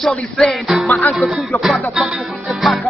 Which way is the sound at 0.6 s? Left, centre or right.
Centre.